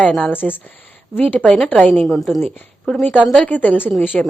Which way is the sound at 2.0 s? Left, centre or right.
Centre.